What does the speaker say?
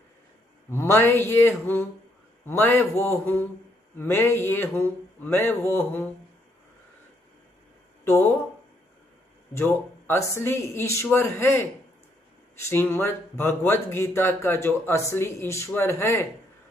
मैं ये हूं, मैं वो हूं, मैं ये हूं, मैं वो हूं। तो जो असली ईश्वर है, श्रीमद् भगवत गीता का जो असली ईश्वर है,